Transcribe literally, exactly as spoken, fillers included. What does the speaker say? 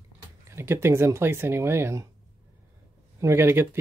Gotta get things in place anyway, and then we gotta get the